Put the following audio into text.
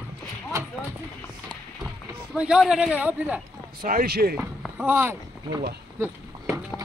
Sima kar nereye ya pire? Sahil şehri. Hay. Vallahi.